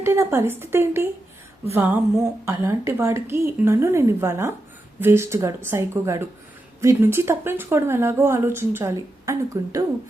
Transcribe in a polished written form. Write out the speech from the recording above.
అంటే నా పరిస్థితి ఏంటి? వామ్మో, అలాంటి వాడికి నన్ను నేను ఇవ్వాలా? వేస్ట్ గాడు, సైకోగాడు, వీటి నుంచి తప్పించుకోవడం ఎలాగో ఆలోచించాలి అనుకుంటూ.